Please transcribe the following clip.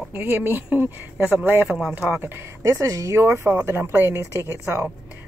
You hear me? Yes, I'm laughing while I'm talking. This is your fault that I'm playing these tickets. So